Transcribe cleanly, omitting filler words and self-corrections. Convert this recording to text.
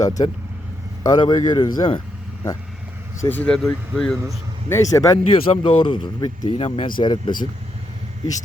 Zaten. Arabayı görüyorsunuz değil mi? Heh. Sesi de duyuyorsunuz. Neyse, ben diyorsam doğrudur. Bitti. İnanmayan seyretmesin. İşte.